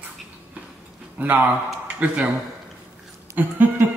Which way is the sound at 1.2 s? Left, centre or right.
Right.